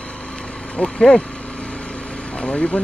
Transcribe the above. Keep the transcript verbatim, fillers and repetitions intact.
Okay, अब यो पनि।